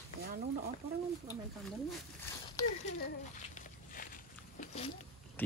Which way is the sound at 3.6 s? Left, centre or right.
Left.